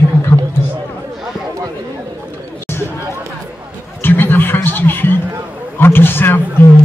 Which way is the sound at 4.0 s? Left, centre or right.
Left.